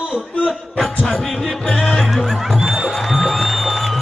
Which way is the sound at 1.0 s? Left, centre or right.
Centre.